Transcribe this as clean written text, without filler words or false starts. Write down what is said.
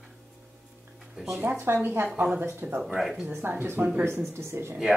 Well, that's why we have all of us to vote. Right. Because it's not just one person's decision. Yeah.